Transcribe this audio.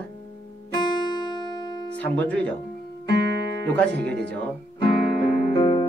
3번 줄죠. 여기까지 해결되죠.